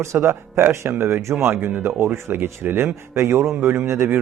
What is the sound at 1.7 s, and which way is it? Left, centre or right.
Speech, right.